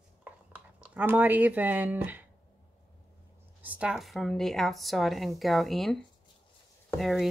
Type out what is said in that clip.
I might even start from the outside and go in. There